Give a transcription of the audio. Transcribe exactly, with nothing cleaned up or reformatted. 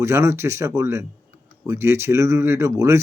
বোঝানোর চেষ্টা করলেন, ওই যে ছেলে দুটো এটা বলেছে।